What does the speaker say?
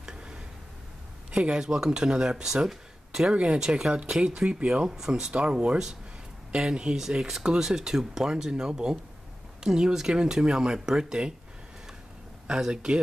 Hey guys, welcome to another episode. Today we're going to check out K-3PO from Star Wars, and he's exclusive to Barnes & Noble, and he was given to me on my birthday as a gift.